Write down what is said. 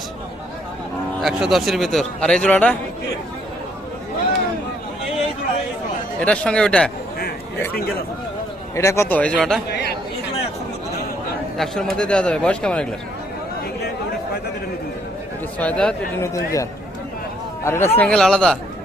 110-এর ভিতর। আর এই জোড়াটা, এটার সঙ্গে ওইটা, এটা কত এই জোড়াটা? 100-র মধ্যে দেওয়া যাবে। বয়স কেমন এগুলোর? এটি 6 দাঁত, এটি নতুন জিয়ান। আর এটা সিঙ্গেল আলাদা।